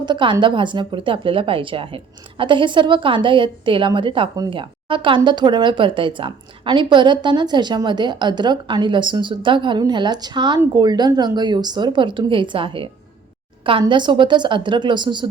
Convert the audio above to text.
फक्त कांदा भाजण्यापुरते आपल्याला पाहिजे आहे. आता हे सर्व कांदा या तेलामध्ये टाकून घ्या. हा कांदा थोडा वेळ परतायचा आणि परततानाच ह्याच्यामध्ये अद्रक आणि लसूणसुद्धा घालून ह्याला छान गोल्डन रंग येऊस्तोवर परतून घ्यायचा आहे. कांद्यासोबतच अद्रक लसूणसुद्धा.